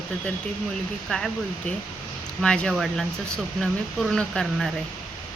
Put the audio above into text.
तर ती मुलगी काय बोलते, माझ्या वडिलांचं स्वप्न मी पूर्ण करणार आहे.